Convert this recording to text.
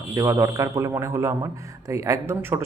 দেওয়া দরকার বলে মনে হলো আমার। তাই একদম ছোটো।